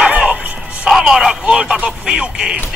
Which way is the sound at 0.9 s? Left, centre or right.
Centre.